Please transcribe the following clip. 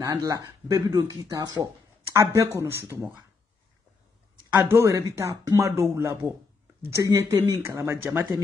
La bɛɛ bi don k'i t'a fɔ a bɛɛ kɔnɔ sutɔmɔ kan. A dɔw yɛrɛ bɛ taa kuma dɔw labɔ, diɲɛ tɛ min kalama, jama tɛ.